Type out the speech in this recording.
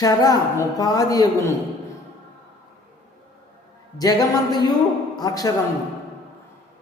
క్షరముపాధియగును. జగమంతయు అక్షరము.